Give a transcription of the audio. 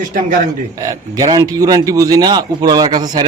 System guarantee. Guarantee guarantee বুঝি না, উপরওয়ালার কাছে।